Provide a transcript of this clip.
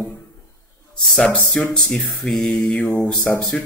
Substitute, if you substitute.